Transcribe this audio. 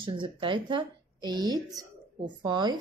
بتاعتها 8 و5.